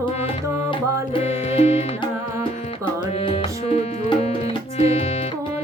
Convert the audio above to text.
তো বলে না, করে শুধু মিছে।